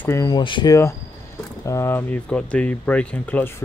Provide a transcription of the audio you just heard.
Screen wash here. You've got the brake and clutch.